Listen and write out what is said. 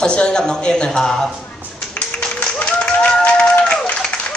ขอเชิญกับน้องเอมหน่อยครับ